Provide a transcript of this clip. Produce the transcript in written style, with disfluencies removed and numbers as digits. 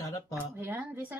Shoutout po. Ayan, Rizal.